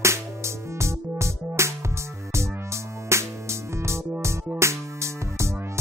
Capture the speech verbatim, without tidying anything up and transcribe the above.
(no speech)